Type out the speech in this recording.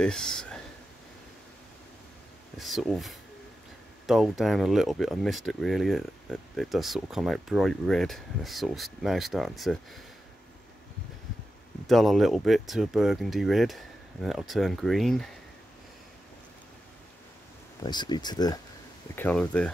This sort of dulled down a little bit. I missed it really. It does sort of come out bright red, and it's sort of now starting to dull a little bit to a burgundy red, and that'll turn green, basically to the colour of the